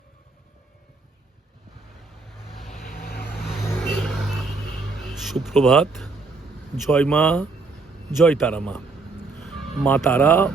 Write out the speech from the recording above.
সুপ্রভাত, জয় মা, জয় তারা মা। মা তারা।